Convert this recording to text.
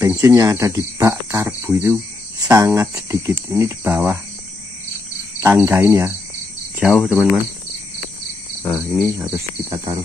Bensin yang ada di bak karbu itu sangat sedikit. Ini di bawah tangga ini ya, jauh teman-teman. Nah, ini harus kita taruh.